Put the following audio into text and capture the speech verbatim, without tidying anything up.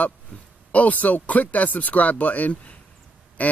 Up. Also, click that subscribe button.